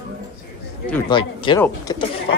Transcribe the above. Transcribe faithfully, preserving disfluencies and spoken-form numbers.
Dude, like, get up, get the fuck.